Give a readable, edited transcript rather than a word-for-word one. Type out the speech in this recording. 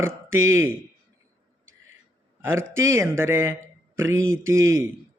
ಅರ್ತಿ. ಅರ್ತಿ ಎಂದರೆ ಪ್ರೀತಿ.